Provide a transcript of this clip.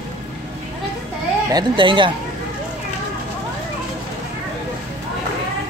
Mẹ tính tiền kìa.